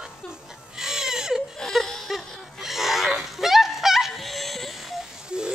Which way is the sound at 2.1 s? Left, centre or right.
Centre.